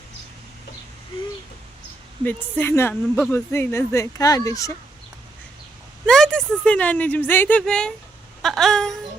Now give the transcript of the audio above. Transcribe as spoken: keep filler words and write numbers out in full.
Betül Sena'nın babasıyla Z kardeşi. Neredesin sen anneciğim Zeytepe? Aa.